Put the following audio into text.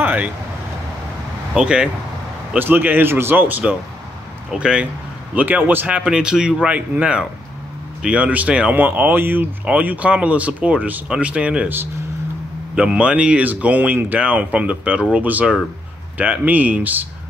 Okay, let's look at his results though. Okay, look at what's happening to you right now. Do you understand? I want all you Kamala supporters, understand this. The money is going down from the Federal Reserve. That means